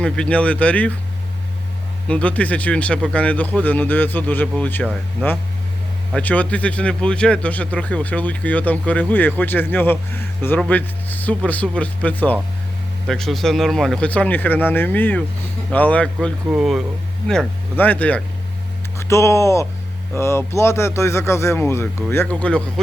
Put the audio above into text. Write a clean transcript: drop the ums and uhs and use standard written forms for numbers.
Ми підняли тариф. Ну, до 1000 він ще поки не доходить, ну 900 вже получає. Да? А чого 1000 не получає, то ще трохи Шелудько його там коригує і хоче з нього зробити супер-супер спеца. Так що все нормально. Хоч сам ні хрена не вмію, але Кольку, ну як, знаєте як? Хто платить, той заказує музику. Як у Кольоха.